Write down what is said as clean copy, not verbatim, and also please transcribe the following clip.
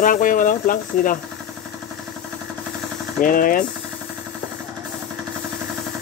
Ko yung ano, planks nila. Ngayon na lang yan.